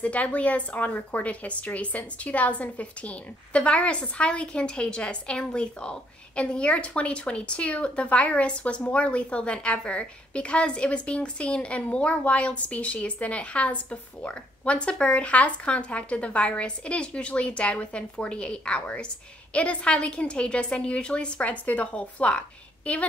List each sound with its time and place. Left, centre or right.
0.0 s a woman's voice: left